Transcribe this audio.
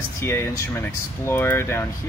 TA Instrument Explorer down here.